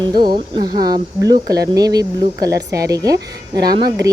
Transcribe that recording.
ಒಂದು blue colour, navy blue colour ಸ್ಯಾರಿಗೆ Rama green.